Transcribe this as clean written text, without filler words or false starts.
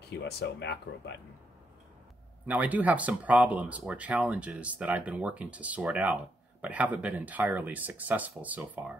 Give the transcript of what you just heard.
QSO macro button. Now, I do have some problems or challenges that I've been working to sort out, but haven't been entirely successful so far.